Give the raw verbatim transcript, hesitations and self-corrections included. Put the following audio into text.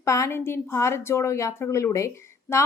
Pan Indian Bharat Jodo യാത്രകളിലൂടെ.